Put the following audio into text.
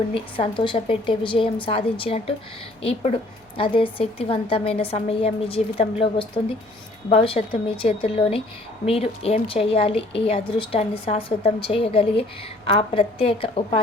సంతోషపెట్టే విజయం సాధించినట్టు ఇప్పుడు అదే శక్తివంతమైన సమయం మీ జీవితంలో వస్తుంది. భవిష్యత్తు మీ చేతుల్లోనే. మీరు ఏం చేయాలి? ఈ అదృష్టాన్ని శాశ్వతం చేయగలిగే ఆ ప్రత్యేక ఉపాయం.